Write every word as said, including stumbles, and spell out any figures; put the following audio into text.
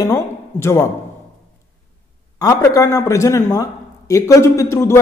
તેનો જવાબ. આ પ્રકારના પ્રજનનમાં એક જ પિતૃ દ્વારા.